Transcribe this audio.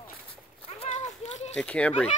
Hey, Cambry.